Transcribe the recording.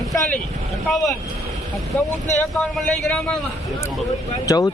48, 51, 14 ને 51માં લઈ ગ્રામમાં. 14.